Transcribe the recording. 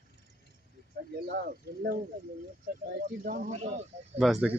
बस देखिए।